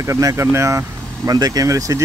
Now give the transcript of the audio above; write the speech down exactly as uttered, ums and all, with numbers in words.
करने करने बंदे केईं बारी सिज्जी।